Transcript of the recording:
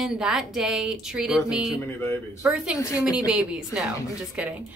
That day treated me... Birthing too many babies. Birthing too many babies. No, I'm just kidding.